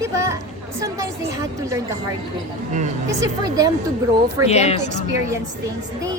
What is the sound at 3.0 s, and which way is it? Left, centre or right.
Speech, centre.